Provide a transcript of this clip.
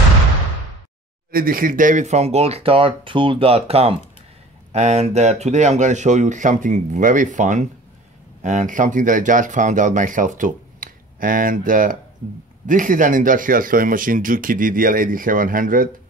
This is David from goldstartool.com, and today I'm going to show you something very fun and something that I just found out myself too. And this is an industrial sewing machine, Juki DDL 8700.